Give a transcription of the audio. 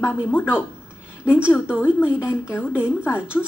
31 độ. Đến chiều tối mây đen kéo đến và chút.